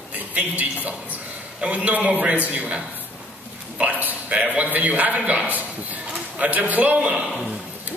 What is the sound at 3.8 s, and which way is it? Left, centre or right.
A man's voice, right.